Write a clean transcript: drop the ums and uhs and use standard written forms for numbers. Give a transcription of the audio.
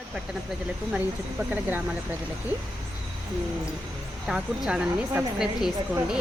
పట్టణ ప్రజలకు మరియు చుట్టుపక్కల గ్రామాల ప్రజలకి ఠాకూర్ ఛానల్ని సబ్స్క్రైబ్ చేసుకోండి.